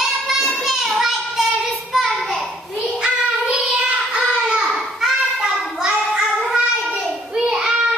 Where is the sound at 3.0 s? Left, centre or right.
Centre.